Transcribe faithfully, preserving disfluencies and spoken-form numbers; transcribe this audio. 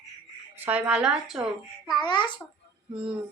সবাই ভালো আছো? ভালো আছো? হুম।